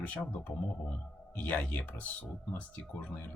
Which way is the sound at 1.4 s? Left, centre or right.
Left.